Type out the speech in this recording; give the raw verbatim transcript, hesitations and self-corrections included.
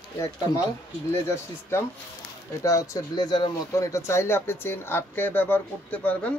একটা মাল blazer system, এটা হচ্ছে ব্লেজারের মতন। এটা চাইলে আপনি চেন আটকে ব্যবহার করতে পারবেন।